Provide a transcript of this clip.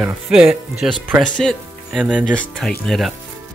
Gonna fit, just press it and then just tighten it up.